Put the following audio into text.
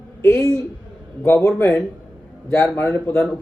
এই গভর্নমেন্ট, যার মাননীয় প্রধান।